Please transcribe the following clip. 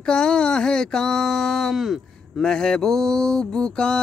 का है काम, महबूब का।